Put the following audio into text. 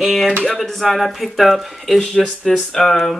And the other design I picked up is just this